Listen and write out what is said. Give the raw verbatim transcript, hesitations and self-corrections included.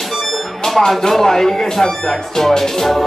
Come on, don't lie. You guys have sex toys.